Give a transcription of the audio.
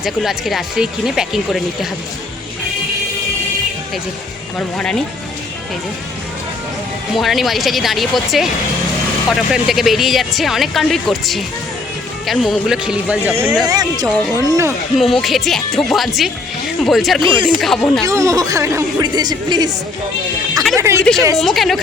যেগুলো আজকে রাত্রেই কিনে প্যাকিং করে নিতে হবে। এই যে আমার মহারানী, এই যে মহারানী মাঝে সাঝে দাঁড়িয়ে পড়ছে, ফটো ফ্রেম থেকে বেরিয়ে যাচ্ছে, অনেক কাণ্ডই করছে। কেন মোমোগুলো খেলি বল, জঘন্য। জঘন্য। মোমো খেয়েছে এত বাজে, বলছে আর কোনোদিন খাবো না। কেউ মোমো খাবে না পুরীতে এসে, প্লিজ। আরে পুরীতে এসে মোমো কেন?